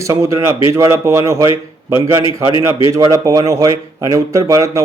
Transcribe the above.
સમુદ્રના ભેજવાળા પવનો હોય, બંગાળની ખાડીના ભેજવાળા પવનો હોય અને ઉત્તર ભારતના.